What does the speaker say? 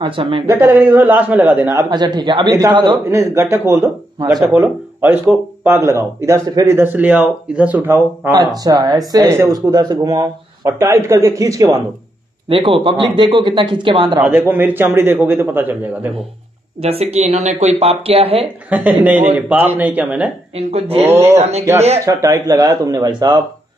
अच्छा, मैं गट्टा लगाने के लास्ट में लगा देना। अब अच्छा ठीक है, अभी दिखा दो। इन्हें गट्टा खोल दो, गट्टा खोलो और इसको पाग लगाओ, इधर से फिर इधर से ले आओ, इधर से उठाओ। हाँ। अच्छा ऐसे ऐसे उसको उधर से घुमाओ और टाइट करके खींच के बांधो। देखो पब्लिक, देखो कितना खींच के बांध रहा हूँ। देखो मेरी चमड़ी देखोगे तो पता चल जाएगा। देखो जैसे कि इन्होंने कोई पाप किया है। नहीं नहीं, पाप नहीं किया मैंने। इनको जेल ले जाने के लिए। अच्छा टाइट लगाया तुमने भाई साहब।